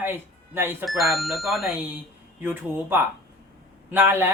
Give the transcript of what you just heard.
ใน Instagram แล้วก็ใน YouTube อ่ะ นานแล้ว